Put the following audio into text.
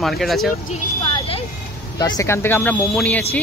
Market আছে, জিনিস পাওয়া যায়। তার সেখান থেকে আমরা মোমো নিয়েছি।